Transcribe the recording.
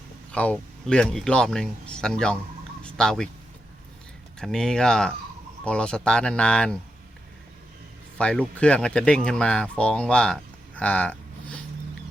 เข้าเรื่องอีกรอบหนึ่งซันยองสตาร์วิก คันนี้ก็พอเราสตาร์ทนานๆ ไฟลูกเครื่องก็จะเด้งขึ้นมาฟ้องว่า